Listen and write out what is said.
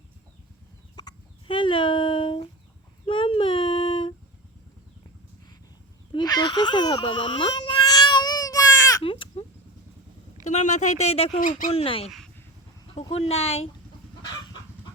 Hello মাম্মা, তুমি professor হবা মাম্মা। হুম? তোমার মাথায় তো এই দেখো হুকুন নাই, হুকুন নাই।